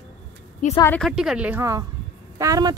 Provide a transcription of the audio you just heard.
ये सारे खट्टी कर ले। हाँ पैर मत।